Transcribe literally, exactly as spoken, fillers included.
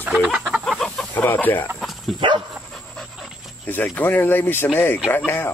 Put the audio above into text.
Boo. How about that? He's like, go in there and lay me some eggs right now.